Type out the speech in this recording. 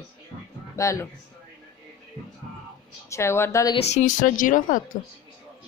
Bello. Cioè, guardate che sinistro a giro ha fatto.